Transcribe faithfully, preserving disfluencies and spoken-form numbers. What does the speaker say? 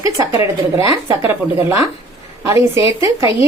சர்க்கரை எடுத்துருக்கிறேன், சர்க்கரை போட்டுக்கலாம். அதையும் சேர்த்து கையை.